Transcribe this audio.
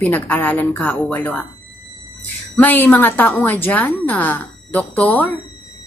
Pinag-aralan ka o wala. May mga tao nga dyan na doktor,